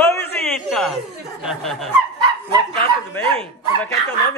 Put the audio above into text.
Ô, visita! Como é que tá? Tudo bem? Como é que é teu nome?